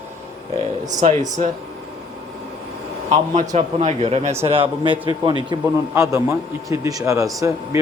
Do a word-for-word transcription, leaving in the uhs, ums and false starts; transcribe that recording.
E, sayısı amma çapına göre, mesela bu metrik on iki, bunun adımı iki diş arası bir.